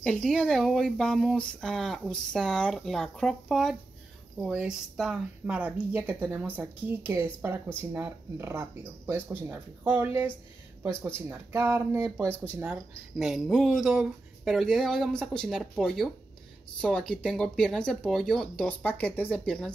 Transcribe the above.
El día de hoy vamos a usar la Crock-Pot o esta maravilla que tenemos aquí, que es para cocinar rápido. Puedes cocinar frijoles, puedes cocinar carne, puedes cocinar menudo, pero el día de hoy vamos a cocinar pollo. So, aquí tengo piernas de pollo, dos paquetes de piernas.